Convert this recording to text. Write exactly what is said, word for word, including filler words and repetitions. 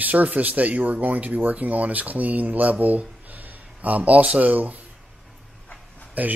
Surface that you are going to be working on is clean, level. Um, also, as